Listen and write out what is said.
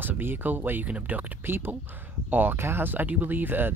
Vehicle, where you can abduct people or cars, I do believe.